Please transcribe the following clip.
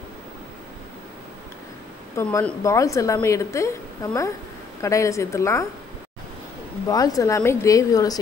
இப்போ பால்ஸ் எல்லாமே எடுத்து நம்ம கடாயில் சேர்த்துடலாம். பால்ஸ் எல்லாமே கிரேவியோடு.